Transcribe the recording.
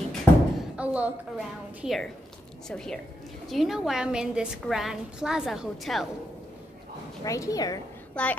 A look around here. So here. Do you know why I'm in this Grand Plaza Hotel? Right here. Like,